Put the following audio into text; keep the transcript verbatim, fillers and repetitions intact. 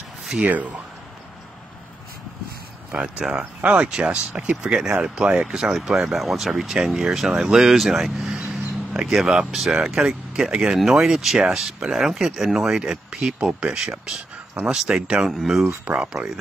Few. But uh, I like chess. I keep forgetting how to play it because I only play about once every ten years, and I lose and I, I give up. So I kind of get, I get annoyed at chess, but I don't get annoyed at people bishops unless they don't move properly.